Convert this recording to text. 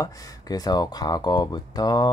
그래서 과거부터.